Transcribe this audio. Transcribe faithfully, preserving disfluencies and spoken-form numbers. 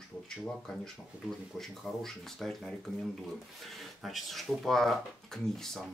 Что вот Челак, конечно, художник очень хороший, настоятельно рекомендую. Значит, что по книге самой.